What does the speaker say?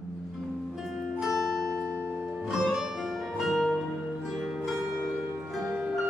(no speech)